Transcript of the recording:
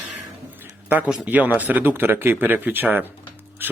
Також є у нас редуктор, який переключає.